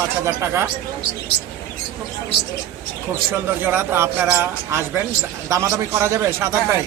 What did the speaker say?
5,000 টাকা। খুব সুন্দর জোড়া। তো আপনারা আসবেন, দামাদামি করা যাবে সাদাত ভাই?